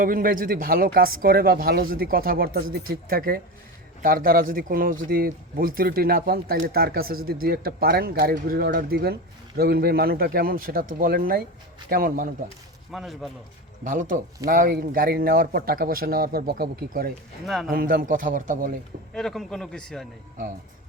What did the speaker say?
রবিন ভাই যদি ভালো কাজ করে বা ভালো যদি কথাবার্তা যদি ঠিক থাকে, তার দ্বারা যদি কোনো যদি ভুল ত্রুটি না পান, তাহলে তার কাছে যদি দুই একটা পারেন গাড়ি গুড়ির অর্ডার দিবেন। রবিন ভাই মানুটা কেমন সেটা তো বলেন নাই, কেমন মানুটা? মানুষ ভালো। ভালো তো? না ওই গাড়ি নেওয়ার পর টাকা পয়সা নেওয়ার পর বকাবকি করে, না না, হুমদাম কথাবার্তা বলে, এরকম কোনো কিছু হয় নাই। ও।